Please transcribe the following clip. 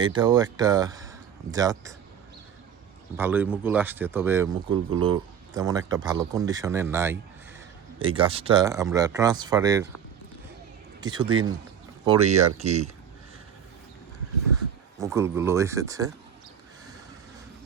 এটাও একটা জাত, ভালোই মুকুল আসছে, তবে মুকুলগুলো তেমন একটা ভালো কন্ডিশনে নাই। এই গাছটা আমরা ট্রান্সফারের কিছুদিন পরেই আর কি মুকুলগুলো এসেছে।